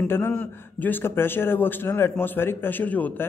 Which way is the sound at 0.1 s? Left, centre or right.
Left.